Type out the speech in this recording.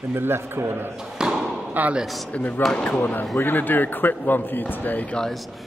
In the left corner, Alice in the right corner. We're going to do a quick one for you today, guys.